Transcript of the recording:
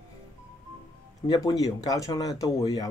咁一般熱熔膠槍咧都會有。